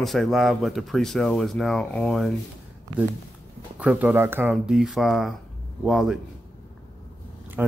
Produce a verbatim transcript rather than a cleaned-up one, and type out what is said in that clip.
Say live, but the pre-sale is now on the crypto dot com DeFi wallet.